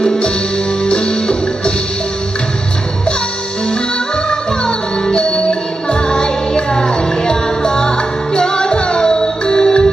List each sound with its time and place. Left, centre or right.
0.0 s music: centre
4.3 s music: centre